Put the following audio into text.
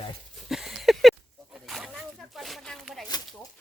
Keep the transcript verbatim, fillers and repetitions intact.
นั่งสักวันมานั่งบ่ได้สิตก